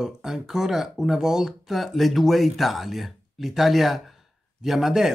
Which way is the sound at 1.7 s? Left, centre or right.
Centre.